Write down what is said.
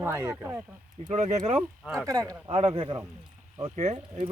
ఇక్కడ ఒక ఎకరం, ఆడ ఒక ఎకరం. ఓకే.